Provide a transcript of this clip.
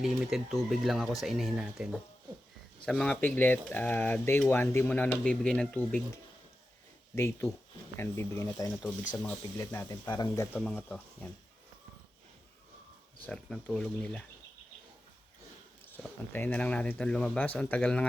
Limited tubig lang ako sa inahin natin. Sa mga piglet, day 1, di muna ako nagbibigay ng tubig. Day 2. Yan, bibigay na tayo ng tubig sa mga piglet natin. Parang gato mga to. Yan. Sarap ng tulog nila. So, antayin na lang natin itong lumabas. Ang tagal na nga.